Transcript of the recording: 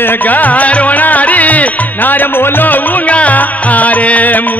गारोणारी नार बोलो उंगा अरे।